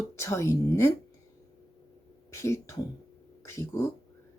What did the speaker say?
꽂혀 있는 필통, 그리고